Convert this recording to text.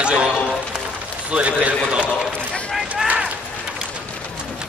情を注いでくれること。